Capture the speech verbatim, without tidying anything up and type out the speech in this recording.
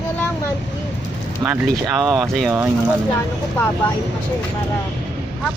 Na lang, monthly. Monthly siya. Oo, kasi oh, yung ano niya. Plano ko, pabain pa siya eh, para.